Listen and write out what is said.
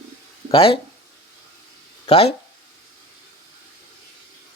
काय काय?